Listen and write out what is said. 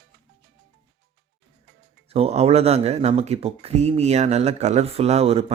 So அவ்வளோதாங்க. நமக்கு இப்போ க்ரீமியாக நல்ல கலர்ஃபுல்லாக ஒரு